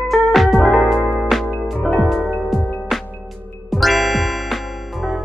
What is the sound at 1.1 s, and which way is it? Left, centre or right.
Music, centre.